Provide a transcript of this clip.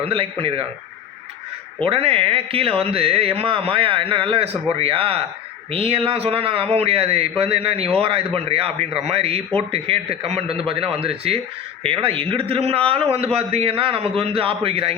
வந்து லைக் பண்ணியிருக்காங்க. உடனே கீழே வந்து, எம்மா மாயா என்ன நல்ல வேஷம் போடுறியா, நீ எல்லாம் சொன்னால் நாங்கள் நம்ப முடியாது, இப்போ வந்து என்ன நீ ஓவராக இது பண்ணுறியா அப்படின்ற மாதிரி போட்டு ஹேட்டு கமெண்ட் வந்து பார்த்தீங்கன்னா வந்துருச்சு. என்னடா எங்கிட்டு திரும்பினாலும் வந்து பார்த்தீங்கன்னா நமக்கு வந்து ஆப்பு வைக்கிறாங்க.